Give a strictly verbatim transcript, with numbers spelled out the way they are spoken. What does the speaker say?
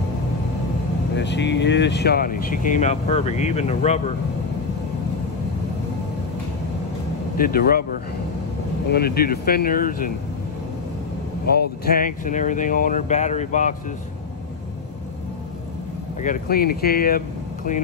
And she is shining. She came out perfect. Even the rubber, did the rubber. I'm gonna do the fenders and all the tanks and everything on her, battery boxes. I gotta clean the cab, clean